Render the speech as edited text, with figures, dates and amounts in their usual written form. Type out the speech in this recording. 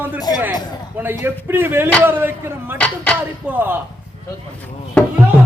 வந்திருக்கேன். உன்னை எப்படி வெளிய வர வைக்கிற மட்டும் பாரு இப்போ.